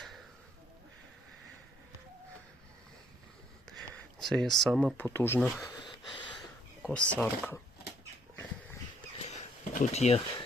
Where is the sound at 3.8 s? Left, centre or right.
Centre.